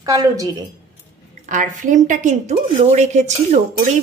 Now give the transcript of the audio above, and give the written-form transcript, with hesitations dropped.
কালো জিরে। আর ফ্লেমটা কিন্তু লো রেখেছি, লো করেই।